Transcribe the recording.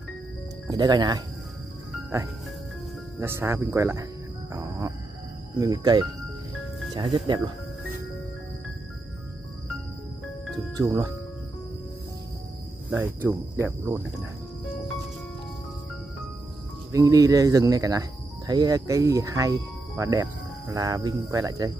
Thì đây cả nhà, đây ra xa Vinh quay lại. Đó, nguyên cái cây trái rất đẹp luôn, chùm chùm luôn. Đây chùm đẹp luôn này cả nhà. Vinh đi lên rừng này cả nhà, thấy cái gì hay và đẹp là Vinh quay lại cho.